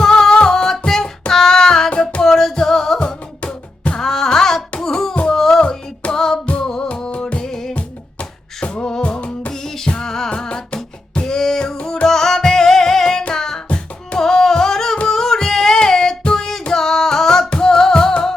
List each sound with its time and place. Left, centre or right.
0.0 s music: centre
0.9 s a sound: centre
1.3 s child singing: centre
2.2 s music: centre; by 7.4 s left
7.4 s music: centre
7.7 s music: left
8.8 s music: left
9.0 s music: left
9.5 s music: centre